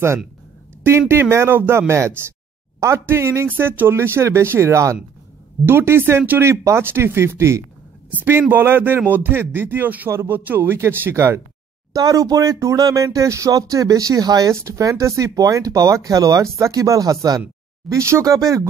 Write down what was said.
3টি man of the match, 8টি ইনিংসে 40-এর বেশি রান, 2টি সেঞ্চুরি, 5টি 50, স্পিন বোলারদের মধ্যে দ্বিতীয় সর্বোচ্চ উইকেট শিকার। তার উপরে টুর্নামেন্টের সবচেয়ে বেশি highest fantasy point পাওয়া খেলোয়াড় সাকিব আল হাসান। বিশ্বকাপের।